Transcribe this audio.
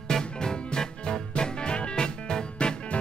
(no speech)